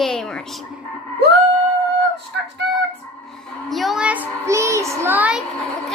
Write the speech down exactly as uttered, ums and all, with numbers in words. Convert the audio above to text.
Gamers. Woe! Skirt, skirt! Jongens, please like.